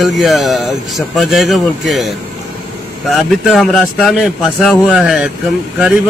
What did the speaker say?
गया, सपा जाएगा बोल के। तो अभी तो हम रास्ता में फंसा हुआ है, करीब।